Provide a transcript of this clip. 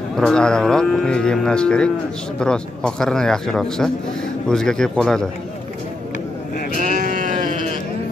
Biroz ariqroq, buni yemlash kerak. Biroz oxirini yaxshiroq qilsa, o'ziga kelib qoladi.